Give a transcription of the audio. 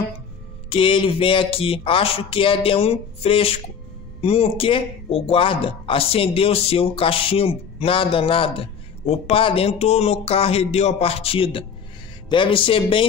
Que ele vem aqui. Acho que é de um fresco. Um o quê? O guarda acendeu seu cachimbo. Nada, nada. O padre entrou no carro e deu a partida. Deve ser bem.